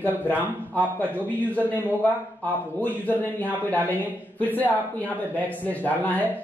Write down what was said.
ग्राम, आपका जो भी यूजर नेम होगा आप वो यूजर नेम यहाँ पे डालेंगे। फिर से आपको यहाँ पे बैक स्लैश डालना है।